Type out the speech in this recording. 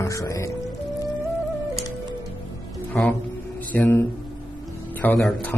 水。好，先调点汤。